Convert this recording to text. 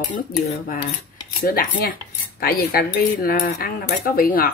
Nước dừa và sữa đặc nha. Tại vì cà ri là ăn là phải có vị ngọt.